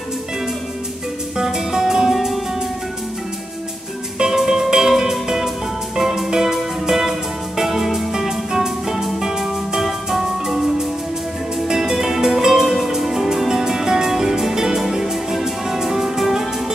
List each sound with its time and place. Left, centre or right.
1.4 s music: centre
2.1 s music: centre
4.3 s music: centre